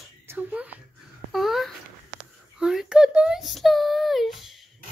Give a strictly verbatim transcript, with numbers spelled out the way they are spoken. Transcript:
Tamam. Aa, arkadaşlar.